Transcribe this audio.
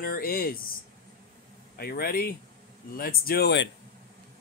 Is. Are you ready? Let's do it.